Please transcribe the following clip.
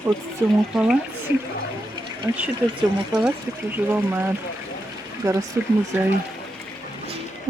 От в цьому палаці, бачите, в цьому палаці проживав мер. Зараз тут музей.